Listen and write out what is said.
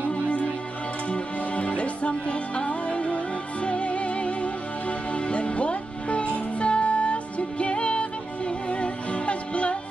There's something I would say that what brings us together here has blessed.